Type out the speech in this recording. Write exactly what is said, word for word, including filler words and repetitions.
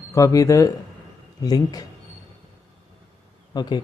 Copy the link. Okay.